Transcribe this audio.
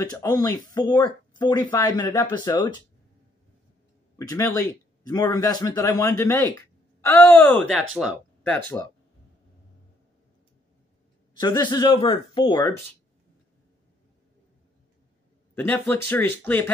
It's only 4 45-minute episodes, which admittedly is more of an investment than I wanted to make. Oh, that's low. That's low. So this is over at Forbes. The Netflix series Cleopatra.